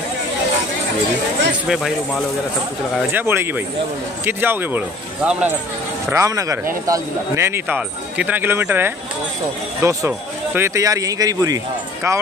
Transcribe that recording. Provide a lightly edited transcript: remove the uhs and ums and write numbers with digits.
ये भी इसमें भाई रुमाल वगैरह सब कुछ लगाया। जय बोलेगी भाई। कित जाओगे बोलो? रामनगर। रामनगर, नैनीताल जिला। नैनीताल। कितना किलोमीटर है? 200। 200। तो ये तैयार यहीं करी पूरी?